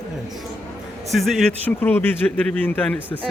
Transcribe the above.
Evet. Sizle iletişim kurulabilecekleri bir internet sitesi.